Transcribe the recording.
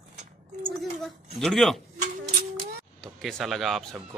जुड़ गयो? तो कैसा लगा आप सबको?